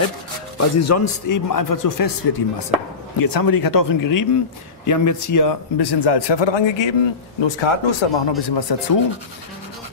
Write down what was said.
Weil sie sonst eben einfach zu fest wird, die Masse. Jetzt haben wir die Kartoffeln gerieben. Wir haben jetzt hier ein bisschen Salz, Pfeffer dran gegeben, Muskatnuss, da machen wir noch ein bisschen was dazu.